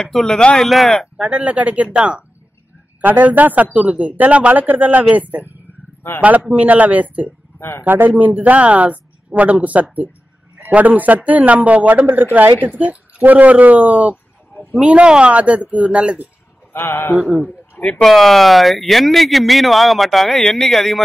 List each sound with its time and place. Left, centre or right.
0.0 s speech: centre
1.1 s speech: centre
3.0 s speech: right
7.5 s speech: left
7.8 s speech: right
16.7 s speech: left
17.2 s speech: right
18.0 s speech: centre